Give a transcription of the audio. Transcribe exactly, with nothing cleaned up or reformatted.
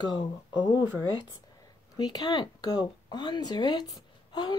go over it. We can't go under it. Oh.